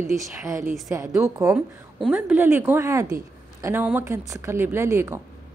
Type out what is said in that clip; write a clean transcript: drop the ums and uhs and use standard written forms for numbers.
اللي شحال يساعدوكم، و même بلا les gants عادي. أنا ماما كانت تسكر لي بلا les gants.